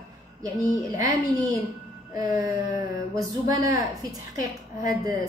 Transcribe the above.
يعني العاملين والزبناء في تحقيق هذا.